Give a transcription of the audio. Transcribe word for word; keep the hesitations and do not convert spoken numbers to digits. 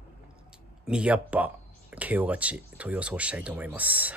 右アッパーケーオー勝ちと予想したいと思います。